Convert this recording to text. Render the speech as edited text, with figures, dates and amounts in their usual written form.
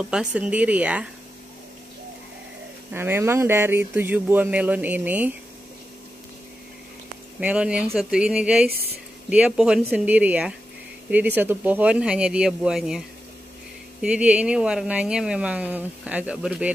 Lepas sendiri ya. Nah, memang dari 7 buah melon ini, melon yang satu ini guys, dia pohon sendiri ya. Jadi di satu pohon hanya dia buahnya. Jadi dia ini warnanya memang agak berbeda.